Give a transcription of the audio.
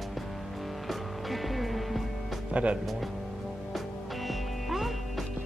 I'd add more.